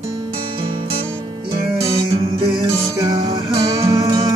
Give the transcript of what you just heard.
You're in disguise.